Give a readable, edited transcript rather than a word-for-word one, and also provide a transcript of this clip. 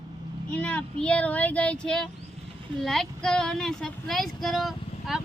એના પિયર વહી ગઈ છે. લાઈક કરો અને સબસ્ક્રાઈબ કરો.